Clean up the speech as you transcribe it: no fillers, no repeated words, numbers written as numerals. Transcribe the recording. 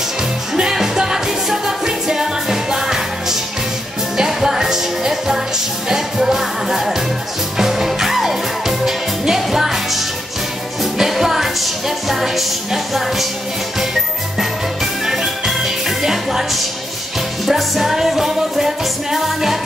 Не доводи все до предела, не плачь, не плачь, не плачь, не плачь. Не плачь, не плачь, не плачь, не плачь. Не плачь, бросай его вот это смело, не.